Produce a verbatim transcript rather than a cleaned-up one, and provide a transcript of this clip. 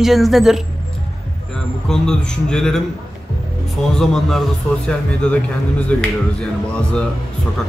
Düşünceniz nedir? Yani bu konuda düşüncelerim, son zamanlarda sosyal medyada kendimiz de görüyoruz. Yani bazı sokak